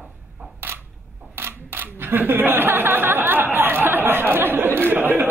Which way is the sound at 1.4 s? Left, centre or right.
Right.